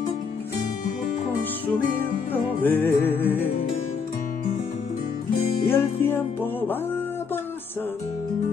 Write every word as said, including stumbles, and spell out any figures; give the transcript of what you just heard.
Consumiéndome, y el tiempo va pasando.